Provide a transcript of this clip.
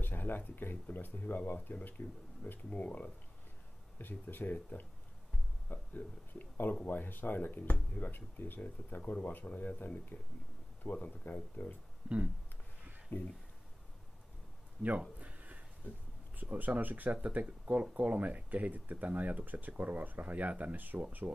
Sehän lähti kehittämään sitten hyvää vauhtia myöskin muualla. Ja sitten se, että alkuvaiheessa ainakin niin sitten hyväksyttiin se, että tämä korvausvara jää tänne tuotantokäyttöön. Niin. Joo. Sanoisitko sä, että te kolme kehititte tämän ajatuksen, että se korvausraha jää tänne Suomeen?